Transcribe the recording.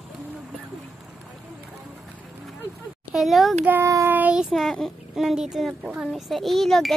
Hello guys! Nandito na po kami sa ilog.